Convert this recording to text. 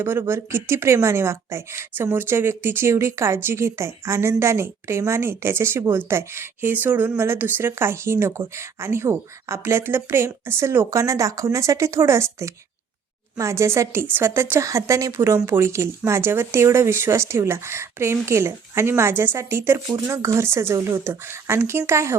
बरोबर किती प्रेमाने वागताय, समोरच्या व्यक्तीची एवढी काळजी घेताय, आनंदाने प्रेमाने त्याच्याशी बोलताय, हे सोडून मला दुसरं काहीही नको. आणि हो, आपल्यातलं प्रेम असं लोकांना दाखवण्यासाठी थोडं असतंय. माझ्यासाठी स्वतःच्या हाताने पुरणपोळी केली, माझ्यावरती एवढा विश्वास ठेवला, प्रेम केलं आणि माझ्यासाठी तर पूर्ण घर सजवलं होतं. आणखीन काय हवं?